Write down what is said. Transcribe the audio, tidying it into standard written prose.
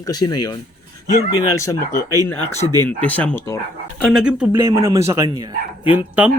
Kasi na yon, yung binalsamo ko ay naaksidente sa motor. Ang naging problema naman sa kanya, yung thumb.